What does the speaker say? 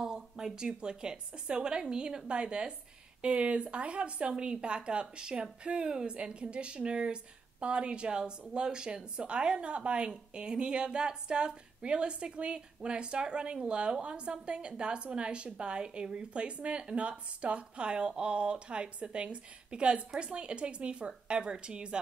All my duplicates. So what I mean by this is I have so many backup shampoos and conditioners, body gels, lotions, so I am not buying any of that stuff. Realistically, when I start running low on something, that's when I should buy a replacement and not stockpile all types of things, because personally it takes me forever to use up.